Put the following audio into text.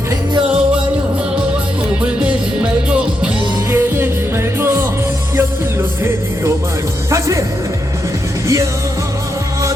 달려와요. 꿈을 대지 말고 핑계 대지 말고 옆길로 새지도 말고 다시.